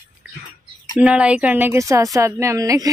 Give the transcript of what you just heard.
नड़ाई करने के साथ साथ में हमने।